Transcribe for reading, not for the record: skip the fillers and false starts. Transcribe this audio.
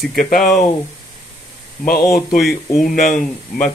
Isigkatawo, mao to'y unang.